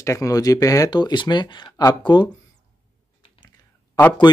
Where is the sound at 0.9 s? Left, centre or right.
Left.